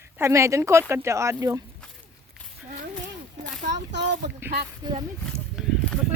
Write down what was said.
ถ้าแม่จนโคตรก็จอดอยู่ หนาวแห้งเสือซองโตบึกคักเสือไม่